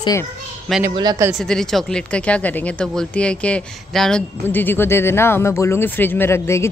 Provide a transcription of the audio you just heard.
से मैंने बोला कल से तेरी चॉकलेट का क्या करेंगे, तो बोलती है कि रानू दीदी को दे देना, मैं बोलूँगी फ्रिज में रख देगी।